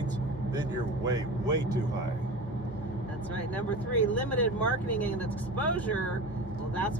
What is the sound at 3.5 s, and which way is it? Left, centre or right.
Speech, centre.